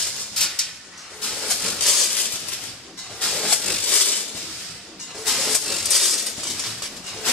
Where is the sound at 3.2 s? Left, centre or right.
Centre.